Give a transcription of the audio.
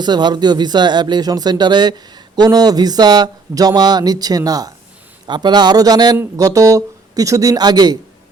ভারতীয় visa application সেন্টারে কোনো ভিসা জমা নিচ্ছে না। আপনারা আরও জানেন, গত কিছুদিন আগে।